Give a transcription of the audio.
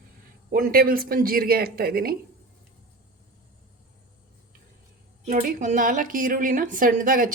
1 table spoon ಜೀರಿಗೆ ಹಾಕ್ತಾಯಿದ್ದೀನಿ. ನೋಡಿ, ಒಂದು 4 ಈರುಳ್ಳಿನ ಸಣ್ಣದಾಗಿ.